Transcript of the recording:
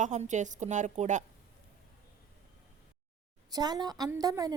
వివాహం చేసుకున్నారు కూడా. చాలా అందమైన.